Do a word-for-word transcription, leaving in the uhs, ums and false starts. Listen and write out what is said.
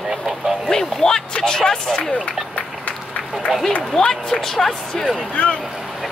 We want to trust you. We want to trust you.